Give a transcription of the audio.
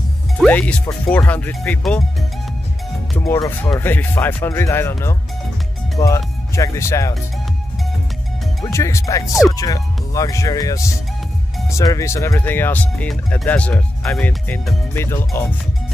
Today is for 400 people, tomorrow for maybe 500, I don't know. But check this out. Would you expect such a luxurious service and everything else in a desert? I mean, in the middle of